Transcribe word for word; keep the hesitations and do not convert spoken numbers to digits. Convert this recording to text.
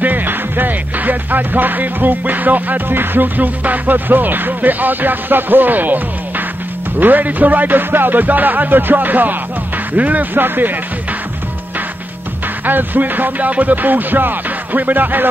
Damn, name. Yes, I come in group with no attitude, you stand for two. They are the crew. Ready to ride the style, the dollar and the trotter. Listen this. As we come down with the bull shop, criminal.